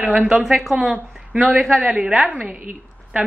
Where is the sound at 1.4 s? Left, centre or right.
Centre.